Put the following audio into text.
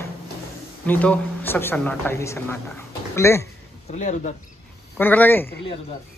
नहीं तो सब सन्नाटा ही सन्नाटा। ले। कर लिया उधर। कौन करता के? कर लिया उधर।